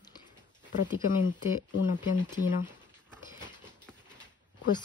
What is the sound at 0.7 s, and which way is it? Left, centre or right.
Speech, centre.